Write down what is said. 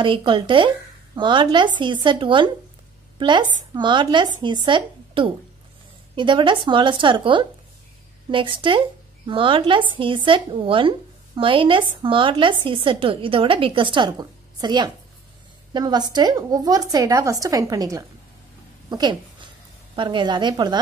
Equal to modulus z1 plus modulus z2. இதை விட ஸ்மாலஸ்டா இருக்கும். Next modulus z1 minus modulus z2 இதை விட பிக்கஸ்டா இருக்கும். சரியா? நம்ம ஃபர்ஸ்ட் ஒவ்வொரு சைடா ஃபர்ஸ்ட் ஃபைண்ட் பண்ணிக்கலாம். ஓகே, பாருங்க, இது அதே போல தான்.